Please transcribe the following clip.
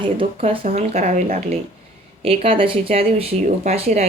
हे दुःख सहन करावे लागले. एकादशीच्या दिवशी उपाशी.